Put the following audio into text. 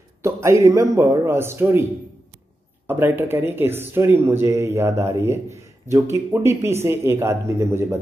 तो I remember a story, अब writer कह रही है कि स्टोरी मुझे याद आ रही है जो कि उडुपी से एक आदमी ने मुझे।